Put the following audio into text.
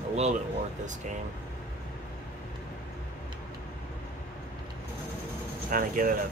A little bit more with this game. Kind of give it a